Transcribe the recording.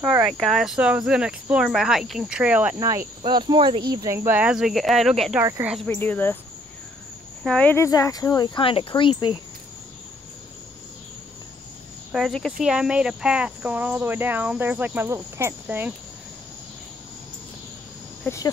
Alright guys, so I was going to explore my hiking trail at night. Well, it's more the evening, but as we get, it'll get darker as we do this. Now it is actually kind of creepy. But as you can see, I made a path going all the way down. There's like my little tent thing. It's just